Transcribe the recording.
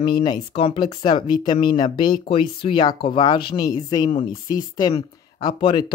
Iz kompleksa vitamina B koji su jako važni za imuni sistem, a pored